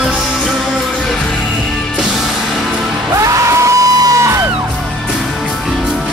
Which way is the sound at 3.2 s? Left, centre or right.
Right.